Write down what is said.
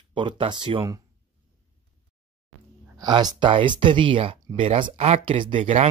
Exportación. Hasta este día verás acres de gran